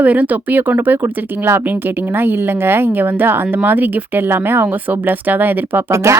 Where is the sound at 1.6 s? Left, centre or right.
Right.